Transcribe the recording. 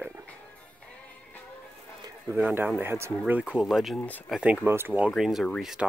Moving on down, they had some really cool legends. I think most Walgreens are restocked.